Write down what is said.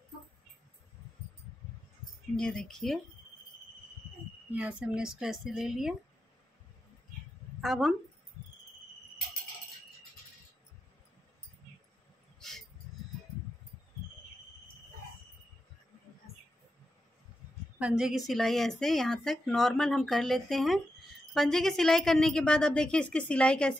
ये देखिए यहाँ से हमने इसको ऐसे ले लिया। अब हम पंजे की सिलाई ऐसे यहाँ तक नॉर्मल हम कर लेते हैं। पंजे की सिलाई करने के बाद अब देखिए इसकी सिलाई कैसे।